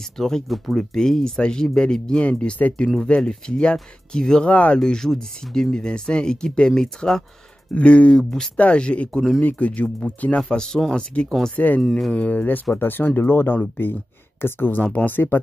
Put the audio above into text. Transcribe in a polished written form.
Historique pour le pays. Il s'agit bel et bien de cette nouvelle filiale qui verra le jour d'ici 2025 et qui permettra le boostage économique du Burkina Faso en ce qui concerne l'exploitation de l'or dans le pays. Qu'est-ce que vous en pensez?